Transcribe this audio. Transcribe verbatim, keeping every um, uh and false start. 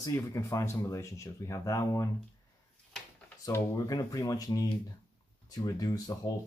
See if we can find some relationships. We have that one. So we're gonna pretty much need to reduce the whole